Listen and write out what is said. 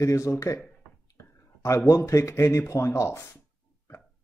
It is okay. I won't take any point off.